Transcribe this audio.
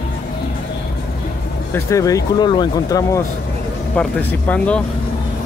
Este vehículo lo encontramos participando.